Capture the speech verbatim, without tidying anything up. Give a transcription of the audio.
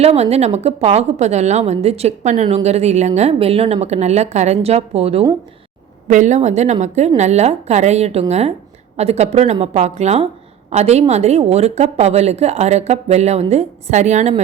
வெல்லம் வந்து நமக்கு பாகுப்பதெல்லாம் வந்து செக் பண்ணணுங்கிறது இல்லைங்க. வெல்லம் நமக்கு நல்லா கரைஞ்சால் போதும். வெல்லம் வந்து நமக்கு நல்லா கரையட்டுங்க. அதுக்கப்புறம் நம்ம பார்க்கலாம். அதே மாதிரி ஒரு கப் அவலுக்கு அரை கப் வெல்லம் வந்து சரியான.